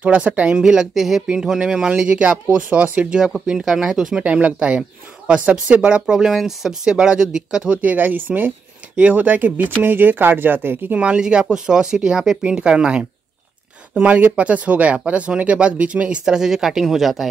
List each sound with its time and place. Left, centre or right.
0.0 s speech: right
0.6 s speech: centre
1.6 s speech: centre
4.2 s speech: right
7.8 s speech: right
11.0 s speech: right
13.9 s speech: right
16.3 s speech: centre